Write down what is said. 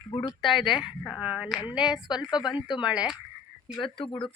ಗುಡುಗ್ತಾ ಇದೆ. ನಿನ್ನೆ ಸ್ವಲ್ಪ ಬಂತು ಮಳೆ, ಇವತ್ತು ಗುಡುಗ್ತಾ.